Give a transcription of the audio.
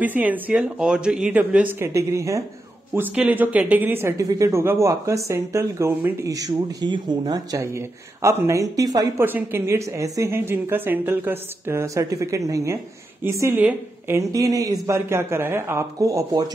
OBC NCL और जो EWS category है उसके लिए जो कैटेगरी सर्टिफिकेट होगा वो आपका central government issued ही होना चाहिए। अब 95% कैंडिडेट्स ऐसे हैं जिनका सेंट्रल का सर्टिफिकेट नहीं है, इसीलिए एनटीए ने इस बार क्या करा है, आपको।